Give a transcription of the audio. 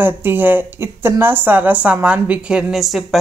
कहती है, इतना सारा सामान बिखेरने से।